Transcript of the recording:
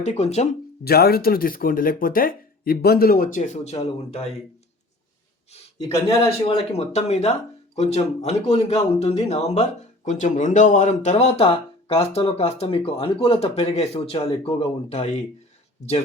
కొంచెం జాగ్రత్తలు తీసుకోండి, లేకపోతే ఇబ్బందులు వచ్చే సూచనలు ఉంటాయి. ఈ కన్యారాశి వాళ్ళకి మొత్తం మీద కొంచెం అనుకూలంగా ఉంటుంది నవంబర్. కొంచెం రెండవ వారం తర్వాత కాస్తలో కాస్త మీకు అనుకూలత పెరిగే సూచనలు ఎక్కువగా ఉంటాయి.